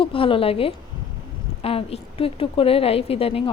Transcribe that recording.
খুব ভালো লাগে। আর একটু একটু করে রাইফ ইদানিং।